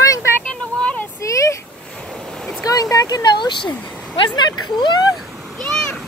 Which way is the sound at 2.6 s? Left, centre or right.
Left.